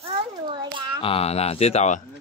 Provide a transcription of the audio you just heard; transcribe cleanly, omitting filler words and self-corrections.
啊，那跌倒了。